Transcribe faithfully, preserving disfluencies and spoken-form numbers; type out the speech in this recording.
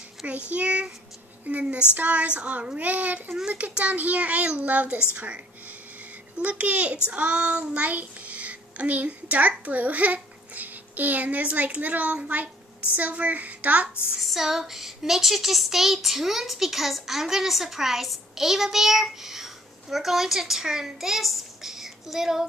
Right here. And then the stars all red. And look at down here. I love this part. Look at it. It's all light. I mean, dark blue. And there's like little white silver dots. So make sure to stay tuned because I'm going to surprise Ava Bear. We're going to turn this little